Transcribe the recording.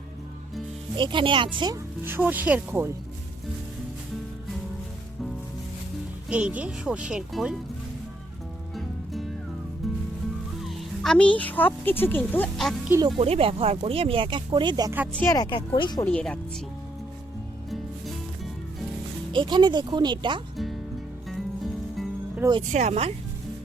এখানে আছে সর্ষের খোল, এই যে সর্ষের খোল। আমি সব কিছু কিন্তু 1 কিলো করে ব্যবহার করি। আমি এক এক করে দেখাচ্ছি আর এক এক করে সরিয়ে রাখছি। এখানে দেখুন এটা রয়েছে আমার।